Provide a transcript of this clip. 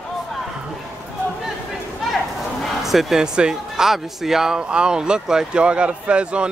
Sit there and say, obviously I don't look like y'all. I got a fez on.